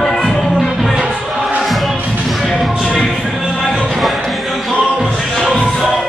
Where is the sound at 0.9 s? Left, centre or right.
Centre.